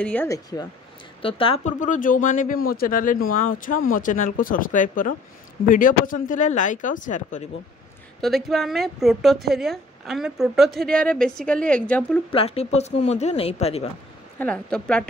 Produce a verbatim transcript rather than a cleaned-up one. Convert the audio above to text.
ଦେଖିବା। ତ ତା ପୂର୍ବରୁ ଯେଉଁମାନେ ବି ମୋ ଚ୍ୟାନେଲରେ ନୂଆ ଅଛ, ମୋ ଚ୍ୟାନେଲକୁ ସବସ୍କ୍ରାଇବ୍ କର, ଭିଡ଼ିଓ ପସନ୍ଦ ଥିଲେ ଲାଇକ୍ ଆଉ ସେୟାର କରିବ। ତ ଦେଖିବା ଆମେ ପ୍ରୋଟୋଥେରିଆ। ଆମେ ପ୍ରୋଟୋଥେରିଆରେ ବେସିକାଲି ଏକ୍ଜାମ୍ପଲ୍ ପ୍ଲାଟିପସ୍କୁ ମଧ୍ୟ ନେଇପାରିବା, ହେଲା। ତ ପ୍ଲାଟି।